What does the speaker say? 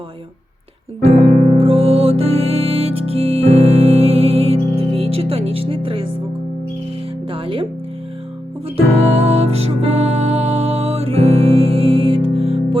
Дум бродить кіт. Двічі тонічний тризвук. Далі. Вдовж воріт.